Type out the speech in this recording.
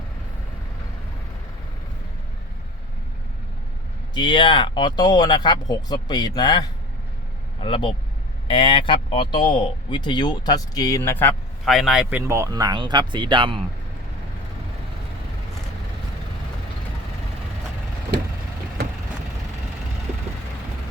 เกียร์ออโต้นะครับ 6 speed นะ ระบบ แอร์ครับออโต้วิทยุ touch screen นะครับ ภายในเป็นเบาะหนังครับสีดำ